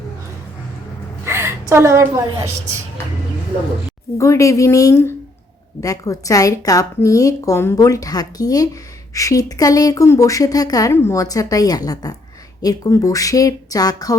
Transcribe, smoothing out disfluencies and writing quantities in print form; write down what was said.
চলো আবার পরে আসছি। Good evening. দেখো, চায়ের কাপ নিয়ে কম্বল ঢাকিয়ে শীতকালে এরকম বসে থাকার মজাটাই আলাদা। এরকম বসে চা খাওয়া।